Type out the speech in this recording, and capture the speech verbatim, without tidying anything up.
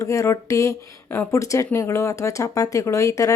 ರೊಟ್ಟಿ, ಪುಡಿ ಚಟ್ನಿಗಳು ಅಥವಾ ಚಪಾತಿಗಳು ಈ ಥರ.